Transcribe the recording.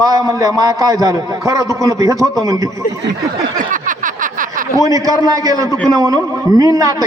बाया म्हणल्या, माया काय झालं? खरं दुखणं तर हेच होतं म्हणली. कोणी करणार गेलं दुखणं म्हणून मी नाटक.